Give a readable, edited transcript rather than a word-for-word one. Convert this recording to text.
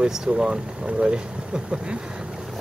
It's too long already.